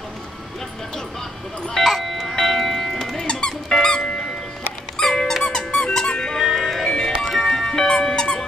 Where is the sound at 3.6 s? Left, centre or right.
Centre.